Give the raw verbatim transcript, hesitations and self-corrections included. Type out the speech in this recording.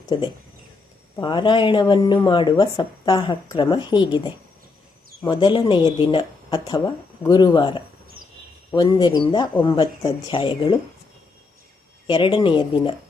ಪಾರಾಯಣವನ್ನು ಮಾಡುವ ಸಪ್ತಾಹ ಕ್ರಮ ಹೀಗಿದೆ. ಮೊದಲನೆಯ ದಿನ ಅಥವಾ ಗುರುವಾರ ಒಂದರಿಂದ ಒಂಬತ್ತು ಅಧ್ಯಾಯಗಳು. ಎರಡನೆಯ ದಿನ.